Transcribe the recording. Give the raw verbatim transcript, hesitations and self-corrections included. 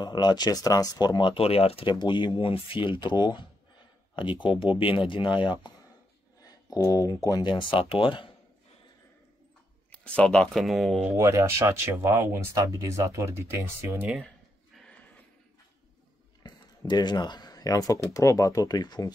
La acest transformator ar trebui un filtru, adică o bobină din aia cu un condensator, sau dacă nu, ori așa ceva, un stabilizator de tensiune. Deci, na, i-am făcut proba, totul e funcțional.